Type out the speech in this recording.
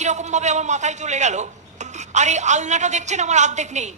এরকম ভাবে আমার মাথায় চলে গেল। আর এই আলনাটা দেখছেন, আমার অর্ধেক নেই।